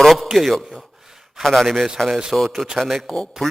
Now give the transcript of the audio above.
더럽게 여겨 하나님의 산에서 쫓아냈고.